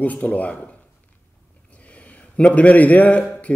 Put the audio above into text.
Gusto lo hago. Una primera idea que